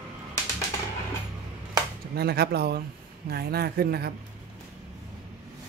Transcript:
จากนั้นนะครับเราหงายหน้าขึ้นนะครับ